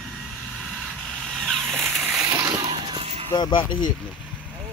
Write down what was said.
They're about to hit me.